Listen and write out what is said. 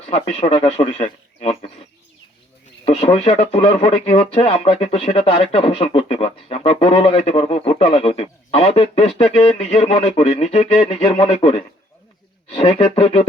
2600 টাকা সরিষা মন। তো সরিষাটা তোলার পরে কি হচ্ছে, আমরা কিন্তু সেটাতে আরেকটা ফসল করতে পারছি। আমরা বোরো লাগাইতে পারবো, ভুট্টা লাগাইতে পারবো। আমাদের দেশটাকে নিজের মনে করে, নিজেকে নিজের মনে করে, সেক্ষেত্রে যদি